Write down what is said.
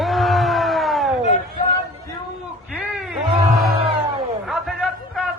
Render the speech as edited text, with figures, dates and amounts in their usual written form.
সুদর্শন জিউ কি? রথযাত্রা।